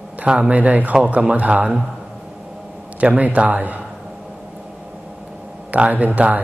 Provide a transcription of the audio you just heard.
ถ้าไม่ได้เข้ากรรมฐาน จะไม่ตาย ตายเป็นตาย